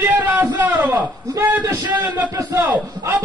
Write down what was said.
Валера Азарова. Знаєте, що він написав?